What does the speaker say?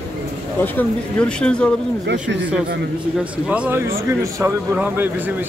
Başkanım, bir görüşlerinizi alabilir miyiz? Başımız sağ olsun. Biz de gazeteciyiz. Vallahi üzgünüz tabii, Burhan Bey bizim için.